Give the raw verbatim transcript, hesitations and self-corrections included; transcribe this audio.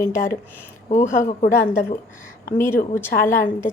వింటారు. ఊహకు కూడా అందవు. మీరు చాలా అంటే.